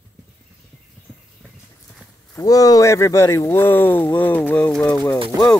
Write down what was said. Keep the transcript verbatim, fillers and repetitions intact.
Whoa, everybody. Whoa, whoa, whoa, whoa, whoa, whoa.